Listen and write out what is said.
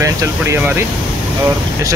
Train चल पड़ी है हमारी और।